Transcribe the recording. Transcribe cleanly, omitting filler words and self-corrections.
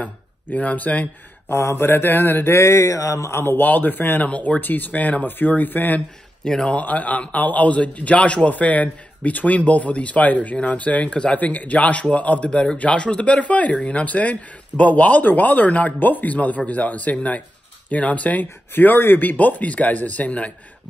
You know what I'm saying? But at the end of the day, I'm a Wilder fan. I'm an Ortiz fan. I'm a Fury fan. You know, I was a Joshua fan between both of these fighters. You know what I'm saying? Because I think Joshua's the better fighter. You know what I'm saying? But Wilder knocked both these motherfuckers out in the same night. You know what I'm saying? Fury beat both of these guys the same night.